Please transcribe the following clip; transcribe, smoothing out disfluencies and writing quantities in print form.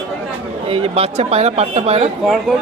এই যে বাচ্চা পায়রা, পাট্টা পায়রা।